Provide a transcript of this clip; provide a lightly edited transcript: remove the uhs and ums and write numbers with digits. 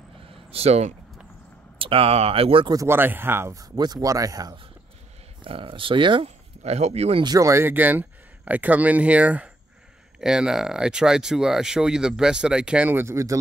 So I work with what I have, So yeah, I hope you enjoy. Again, I come in here and I try to show you the best that I can with the